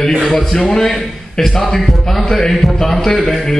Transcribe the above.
L'innovazione è stata importante, è importante.